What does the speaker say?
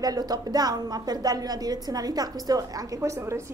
Livello top down, ma per dargli una direzionalità, anche questo è un residuo.